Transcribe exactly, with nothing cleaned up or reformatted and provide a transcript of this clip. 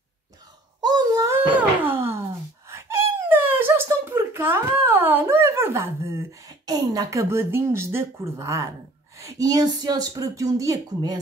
Olá! Ainda já estão por cá, não é verdade? Ainda acabadinhos de acordar e ansiosos para que um dia comece.